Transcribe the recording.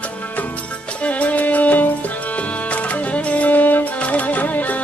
(no speech)